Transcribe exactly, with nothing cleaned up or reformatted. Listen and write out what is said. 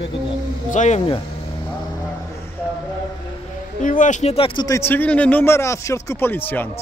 Wzajemnie. I właśnie tak tutaj cywilny numer, a w środku policjant.